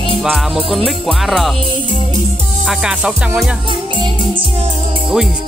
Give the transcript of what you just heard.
Và một con mic của AR AK600 các bác nhá. Cấu hình.